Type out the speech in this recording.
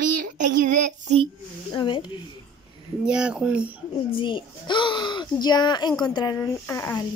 XD, sí. A ver. Ya, Juli. Sí. ¡Oh! Ya encontraron a alguien.